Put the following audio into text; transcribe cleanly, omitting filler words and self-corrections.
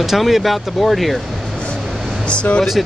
Tell me about the board here. So what's it